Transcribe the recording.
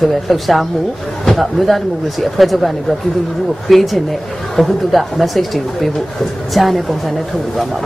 ရဲ့လှုပ်ရှားမှု အမျိုးသားဒီမိုကရေစီအဖွဲ့ချုပ်ကနေပြီးတော့ ပြည်သူလူထုကိုပေးခြင်းနဲ့ ဗဟုသုတ message တွေကိုပေးဖို့ ဂျာနယ်ပုံစံနဲ့ထုတ်ဝေသွားမှာ။